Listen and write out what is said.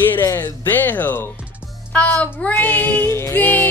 Get that bell. A ring.